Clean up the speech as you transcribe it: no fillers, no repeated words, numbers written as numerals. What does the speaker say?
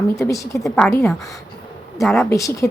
আমি তো বেশি খেতে পারি না, যারা বেশি খেতে।